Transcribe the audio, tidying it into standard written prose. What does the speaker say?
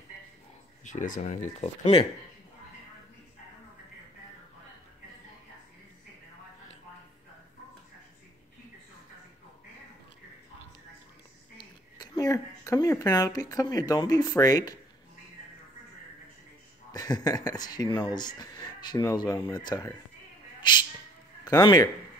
She doesn't want to get close. Come here. Come here. Come here, Penelope. Come here. Don't be afraid. She knows. She knows what I'm going to tell her. Shh. Come here.